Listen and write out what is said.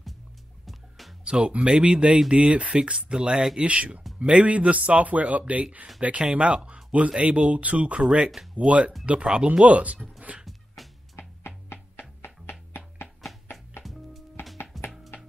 So maybe they did fix the lag issue. Maybe the software update that came out was able to correct what the problem was.